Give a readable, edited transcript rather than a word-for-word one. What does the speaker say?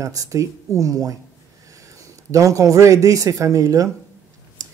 Identité ou moins. Donc, on veut aider ces familles-là.